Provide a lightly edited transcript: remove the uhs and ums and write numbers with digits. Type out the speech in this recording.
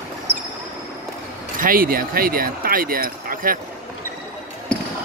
开一点，开一点，大一点，打开。